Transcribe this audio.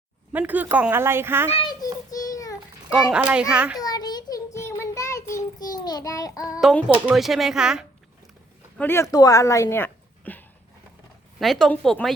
มันคือกล่องอะไรคะ ได้จริงๆอะ กล่องอะไรคะ ตัวนี้จริงๆ มันได้จริงๆเนี่ยได้ออก ตรงปกเลยใช่ไหมคะ เขาเรียกตัวอะไรเนี่ย ไหนตรงปกไหม?